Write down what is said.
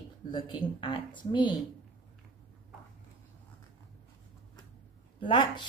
Looking at me. Black.